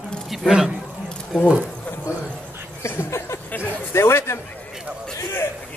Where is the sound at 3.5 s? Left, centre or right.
Left.